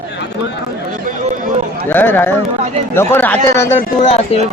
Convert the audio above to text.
जय राय लोक राहते नंतर तू असेल.